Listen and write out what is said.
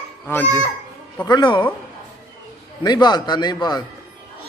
हाँ जी, पकड़ लो। नहीं भागता, नहीं भागता।